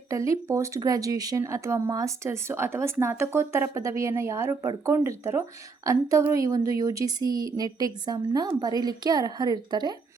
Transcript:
ಅಲ್ಲಿ post graduation ಅಥವಾ masters ಅಥವಾ ಸ್ನಾತಕೋತ್ತರ ಪದವಿಯನ್ನು ಯಾರು ಪಡ್ಕೊಂಡಿರ್ತಾರೋ ಅಂಥವರು ಈ ಒಂದು UGC net ಎಕ್ಸಾಮ್ನ ಬರೀಲಿಕ್ಕೆ ಅರ್ಹರಿರ್ತಾರೆ.